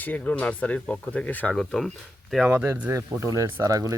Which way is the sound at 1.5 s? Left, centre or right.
Centre.